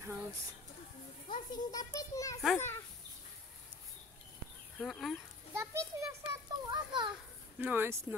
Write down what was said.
House. Basing dapit na Huh? sa Uh-uh. Dapit na sa tuwa ba? No, it's not.